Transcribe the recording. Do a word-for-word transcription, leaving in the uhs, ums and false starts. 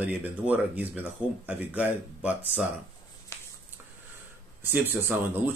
Ария бен Двора, Низ бен Ахум, Авигаль бат Сара. Всем всего самого наилучшего.